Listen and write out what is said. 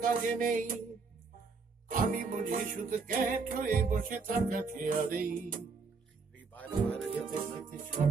কাজে নেই, আমি বুঝি শুধু ক্যাট হয়ে বসে থাকা চেয়ারেই। বাইরে বাইরে খেতে খেতে।